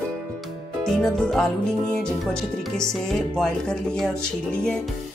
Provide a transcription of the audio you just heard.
3 अदद आलू लिए हैं जिनको अच्छे तरीके से बॉयल कर लिया है और छील लिया है।